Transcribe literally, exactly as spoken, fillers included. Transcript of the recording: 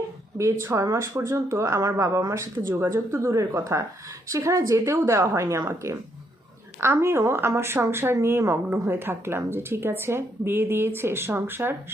বিয়ের ছয় মাস পর্যন্ত আমার বাবা মার সাথে যোগাযোগ তো দূরের কথা, সেখানে যেতেও দেওয়া হয়নি আমাকে। আমিও আমার সংসার নিয়ে মগ্ন হয়ে থাকলাম যে ঠিক আছে, বিয়ে দিয়েছে, সংসার।